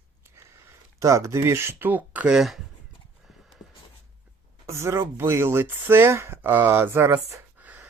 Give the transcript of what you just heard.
Так, дві штуки зробили це. А зараз.